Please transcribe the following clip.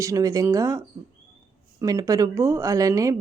విధంగా మినపరుబ్బు అలానే.